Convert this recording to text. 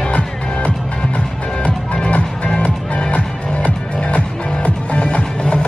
(no speech)